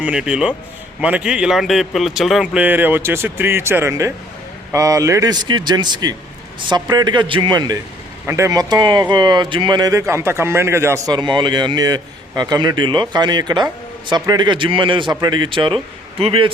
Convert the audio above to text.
కమ్యూనిటీలో మనకి ఇలాంటి children play area వచ్చేసి 3 ఇచ్చారండి. లేడీస్కి జెంట్స్కి సపరేట్గా జిమ్ అండి. అంటే మొత్తం ఒక జిమ్ అనేది అంత కంబైన్డ్గా చేస్తారు మామూలుగా అన్ని కమ్యూనిటీల్లో. కానీ ఇక్కడ సపరేట్గా జిమ్ అనేది సపరేట్గా ఇచ్చారు. 2 BHK.